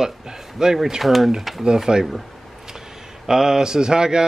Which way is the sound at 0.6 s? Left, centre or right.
Right.